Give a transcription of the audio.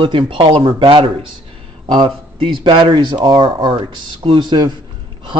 Lithium polymer batteries. These batteries are our exclusive.